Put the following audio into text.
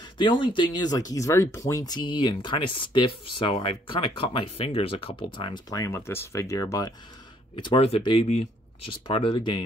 The only thing is, like, he's very pointy and kind of stiff, so I've kind of cut my fingers a couple times playing with this figure, but it's worth it, baby. It's just part of the game.